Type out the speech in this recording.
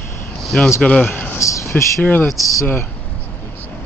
Jan's got a fish here. Let's.